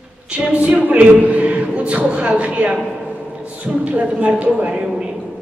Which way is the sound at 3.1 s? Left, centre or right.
Right.